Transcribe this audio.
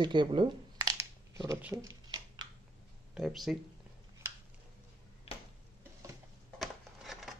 Cable చూడొచ్చు, type C.